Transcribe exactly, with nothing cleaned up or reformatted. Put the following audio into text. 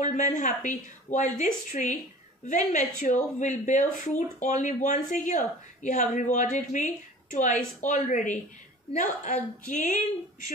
Man happy, while this tree, when mature, will bear fruit only once a year. You have rewarded me twice already. Now again.